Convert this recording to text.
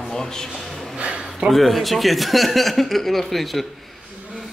Lost. Por quê? Etiqueta. Na frente, ó.